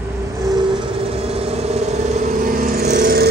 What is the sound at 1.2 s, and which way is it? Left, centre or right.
Vehicle, right.